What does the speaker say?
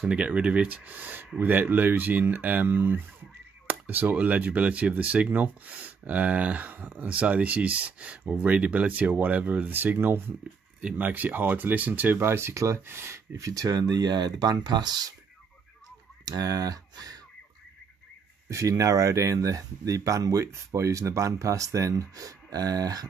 Going to get rid of it without losing the sort of legibility of the signal. So this is, or readability or whatever of the signal. It makes it hard to listen to, basically, if you turn the bandpass. If you narrow down the bandwidth by using the bandpass, then